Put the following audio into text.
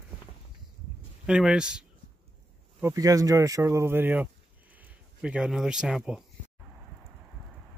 Anyways, hope you guys enjoyed a short little video. We got another sample.